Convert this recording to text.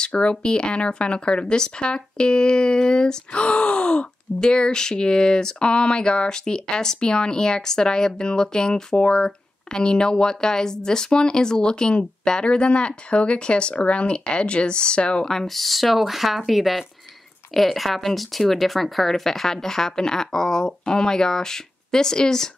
Skorupi, and our final card of this pack is... Oh, there she is. Oh my gosh, the Espeon EX that I have been looking for. And you know what, guys? This one is looking better than that Togekiss around the edges, so I'm so happy that it happened to a different card if it had to happen at all. Oh my gosh. This is